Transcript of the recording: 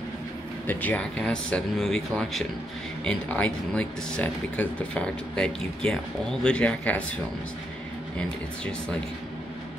The Jackass 7 movie collection. And I didn't like the set because of the fact that you get all the Jackass films. And it's just like,